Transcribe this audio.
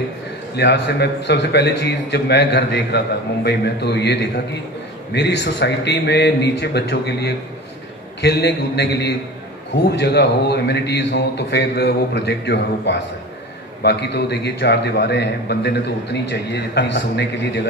लिहाज से मैं सबसे पहले चीज़ जब मैं घर देख रहा था मुंबई में तो ये देखा कि मेरी सोसाइटी में नीचे बच्चों के लिए खेलने कूदने के लिए खूब जगह हो, एमिनिटीज़ हो, तो फिर वो प्रोजेक्ट जो है वो पास है। बाकी तो देखिए चार दीवारें हैं, बंदे ने तो उतनी चाहिए जितनी सोने के लिए जगह।